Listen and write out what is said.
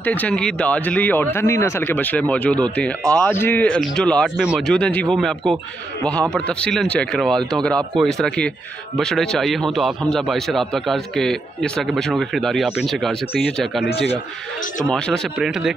जंगी, दाजली और धनी नस्ल के बछड़े मौजूद होते हैं। आज जो लाट में मौजूद हैं जी वो मैं आपको वहाँ पर तफसीलन चेक करवा देता हूँ। अगर आपको इस तरह के बछड़े चाहिए हों तो आप हमज़ा भाई से राब्ता करके इस तरह के बछड़ों की ख़रीदारी आप इनसे कर सकते हैं। ये चेक कर लीजिएगा। तो माशाल्लाह से प्रिंट देख।